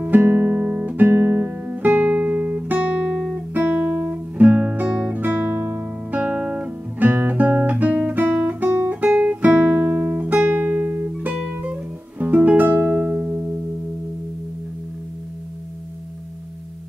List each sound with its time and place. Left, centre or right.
0.0 s guitar: right
1.7 s music: right
4.8 s guitar: centre
5.6 s music: right
6.1 s guitar: right
7.1 s guitar: right
11.6 s music: right